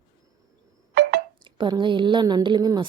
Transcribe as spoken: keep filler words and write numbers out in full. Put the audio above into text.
பாருங்கள், எல்லா நண்டுலையுமே மசாலா.